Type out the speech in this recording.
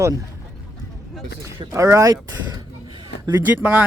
Alright. Legit mga.